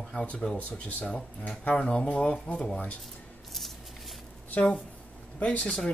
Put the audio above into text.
How to build such a cell, paranormal or otherwise. So the basis of it.